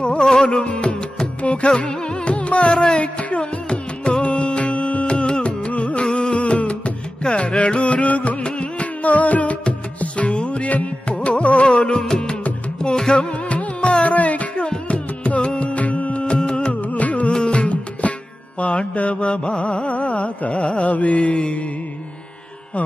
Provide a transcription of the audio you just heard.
പോലും മുഖം മറയ്ക്കുന്നു. കരളുരുകുന്നൊരു സൂര്യൻ പോലും മുഖം മറയ്ക്കുന്നു. പാണ്ഡവമാതാവേ.